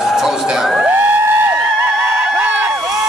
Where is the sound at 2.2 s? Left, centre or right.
Centre.